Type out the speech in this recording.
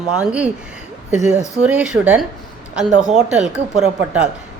வாங்கி சுரேஷுடன் அந்த ஹோட்டலுக்கு புறப்பட்டாள்.